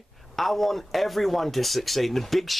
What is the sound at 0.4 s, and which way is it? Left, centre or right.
Speech, centre.